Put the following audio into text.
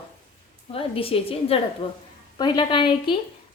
दिशेचे जडत्व. पहिलं काय आहे की?